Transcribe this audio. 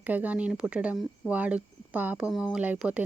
నేను పుట్టడం వాడు పాపమో లేకపోతే.